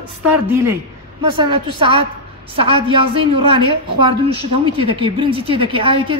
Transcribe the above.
Start delay، مەسەلەن ئەتوو سەعات 11 نیوڕانێ خواردن و شت هەمووی تێ دەکەی، برنجی تێ دەکەی، ئاوی تێ.